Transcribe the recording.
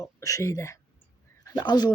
Şeyde. Hani az.